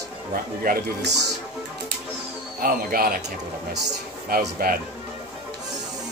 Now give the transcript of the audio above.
We gotta do this. Oh my god, I can't believe I missed. That was bad.